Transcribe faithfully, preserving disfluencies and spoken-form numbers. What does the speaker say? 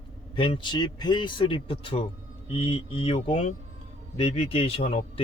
벤츠 페이스리프트 이이오공 내비게이션 업데이트.